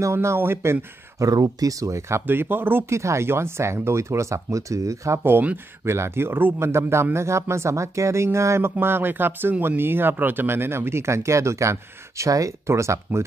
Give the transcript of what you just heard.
เน่าๆให้เป็นรูปที่สวยครับ โดยเฉพาะรูปที่ถ่ายย้อนแสงโดยโทรศัพท์มือถือครับผม เวลาที่รูปมันดำๆนะครับ มันสามารถแก้ได้ง่ายมากๆเลยครับ ซึ่งวันนี้ครับเราจะมาแนะนำวิธีการแก้โดยการใช้โทรศัพท์มือ